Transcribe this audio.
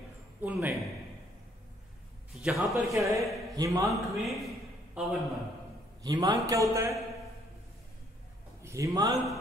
उन्नयन। यहां पर क्या है, हिमांक में अवनमन। हिमांक क्या होता है? हिमांक।